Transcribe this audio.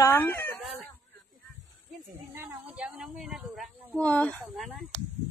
Wow.